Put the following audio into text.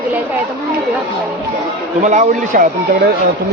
शाळेचं म्हणून इथे घातलं. तुम्हाला आवडली शाळा? तुमच्याकडे तुम्ही.